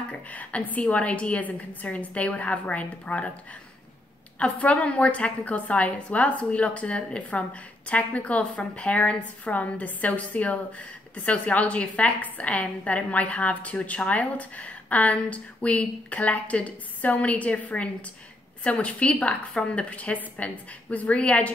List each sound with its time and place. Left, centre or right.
0.3 s a woman's voice: left
4.4 s a woman's voice: left